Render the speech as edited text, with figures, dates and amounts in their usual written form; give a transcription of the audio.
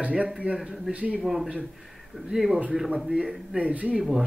Jättiä ne siivoamiset, siivousfirmat, niin ne ei siivoa.